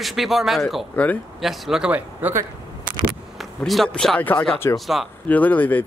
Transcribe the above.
People are magical. All right, ready? Yes, look away. Real quick. What do you Stop, stop, stop, I got you. Stop. You're literally vaping.